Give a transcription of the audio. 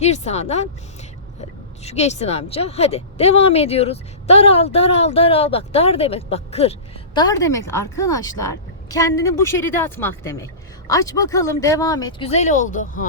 Gir sağdan. Şu geçsin amca. Hadi devam ediyoruz. Daral, daral, daral. Bak dar demek, bak kır. Dar demek arkadaşlar kendini bu şeride atmak demek. Aç bakalım, devam et. Güzel oldu.